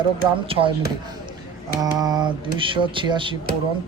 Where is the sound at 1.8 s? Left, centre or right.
Centre.